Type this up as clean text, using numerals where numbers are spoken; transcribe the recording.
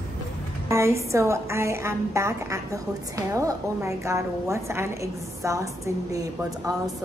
Guys, so I am back at the hotel. Oh my god, what an exhausting day, but also